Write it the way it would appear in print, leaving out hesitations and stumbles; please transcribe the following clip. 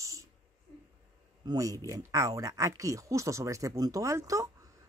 Muy bien, ahora aquí, justo sobre este punto alto,